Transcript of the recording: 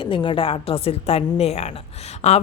നിങ്ങളുടെ അഡ്രസ്സിൽ തന്നെയാണ്.